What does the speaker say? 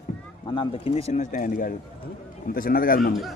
మన అంత కింది చిన్నది కాదు, అంత చిన్నది కాదు మంది.